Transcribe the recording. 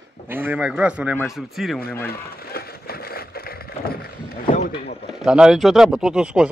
Una e mai groasă, una e mai subțire, una e mai... Așa, uite cum apare. Dar n-are nicio treabă, totul scos.